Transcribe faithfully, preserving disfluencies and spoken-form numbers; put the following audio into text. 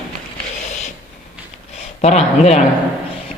പറ, എന്തിനാണ്?